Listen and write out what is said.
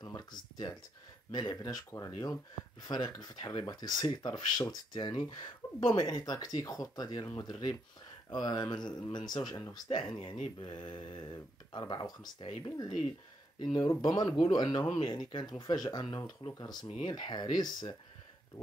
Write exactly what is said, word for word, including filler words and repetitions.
المركز الثالث. ما لعبناش كره اليوم، الفريق الفتح الرباطي سيطر في الشوط الثاني، ربما يعني تكتيك خطه ديال المدرب. آه ما نساوش انه استعان يعني بأربعة أو خمسة لاعبين اللي إن ربما نقولوا انهم يعني كانت مفاجأة انهم دخلوا كرسميين. الحارس.